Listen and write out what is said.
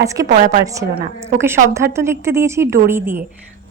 আজকে পড়া পারছিল না, ওকে শব্দার্থ লিখতে দিয়েছি ডরি দিয়ে।